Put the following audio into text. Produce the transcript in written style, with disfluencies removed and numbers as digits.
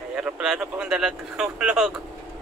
Ay, aeroplano pong dalag nahulog.